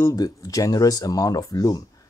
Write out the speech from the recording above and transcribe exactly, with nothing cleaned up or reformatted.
With generous amount of lume.